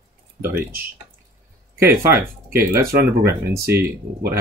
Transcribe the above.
H. Okay, 5. Okay, let's run the program and see what happens.